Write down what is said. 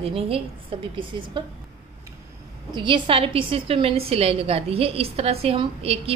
देनी है सभी पीसेस पर। तो ये सारे पीसेस पे मैंने सिलाई लगा दी है। इस तरह से हम एक ही